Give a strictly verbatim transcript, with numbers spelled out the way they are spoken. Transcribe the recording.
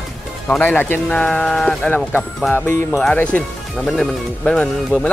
Còn đây là trên đây là một cặp bê em a Racing mà bên này mình bên mình vừa mới.